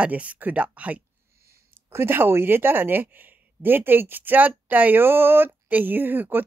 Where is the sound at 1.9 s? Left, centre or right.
Right.